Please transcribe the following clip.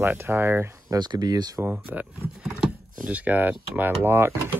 Flat tire, those could be useful, but I just got my lock.